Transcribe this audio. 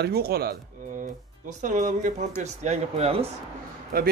Yo'qoladi. Do'stlar, mana bunga pampers yangi qo'yamiz. Va.